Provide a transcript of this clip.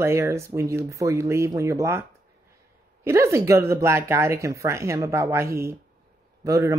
Players before you leave, when you're blocked. He doesn't go to the black guy to confront him about why he voted him.